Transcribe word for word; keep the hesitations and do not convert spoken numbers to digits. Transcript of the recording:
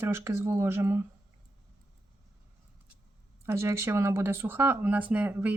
Трошки зволожимо. Адже якщо вона буде суха, у нас не вийде.